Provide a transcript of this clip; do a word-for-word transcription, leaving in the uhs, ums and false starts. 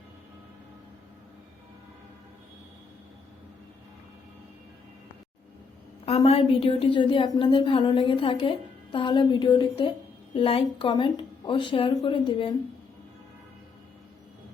আমার ভিডিওটি যদি আপনাদের ভালো লেগে থাকে তাহলে ভিডিওটিতে লাইক, কমেন্ট ও শেয়ার করে দিবেন।